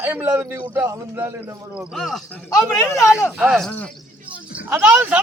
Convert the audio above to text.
Time இல்லாத நீ விட்டா அவன் தான் என்ன பண்ணுவான்? அப்படி இருந்தாலும் அதாவது.